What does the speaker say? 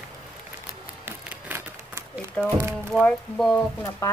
Itong workbook na.